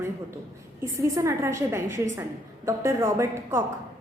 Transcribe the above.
होतो. इसवी सन 1882 साली doctor Robert cock.